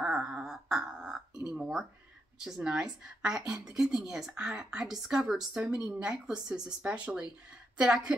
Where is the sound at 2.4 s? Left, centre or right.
Centre.